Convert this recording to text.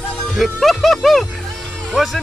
Wasn't.